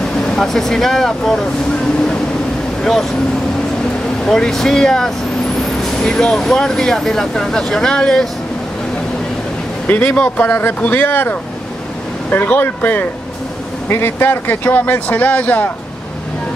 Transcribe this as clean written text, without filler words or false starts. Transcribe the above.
Asesinada por los policías y los guardias de las transnacionales. Vinimos para repudiar el golpe militar que echó a Mel Zelaya.